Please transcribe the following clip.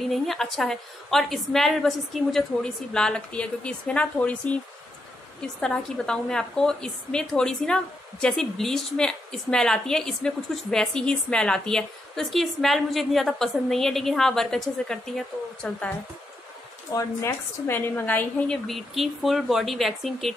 नहीं है, अच्छा है। और स्मेल बस इसकी मुझे थोड़ी सी ब्ला लगती है, क्योंकि इसमें ना थोड़ी सी, किस तरह की बताऊं मैं आपको, इसमें थोड़ी सी ना जैसी ब्लीच में स्मेल आती है, इसमें कुछ कुछ वैसी ही स्मेल आती है। तो इसकी स्मेल मुझे इतनी ज़्यादा पसंद नहीं है, लेकिन हाँ वर्क अच्छे से करती है तो चलता है। और नेक्स्ट मैंने मंगाई है ये वीट की full body waxing kit.